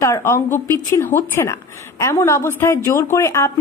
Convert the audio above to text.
তার অঙ্গ পিচ্ছিল হচ্ছে না। এমন অবস্থায় জোর করে আপনি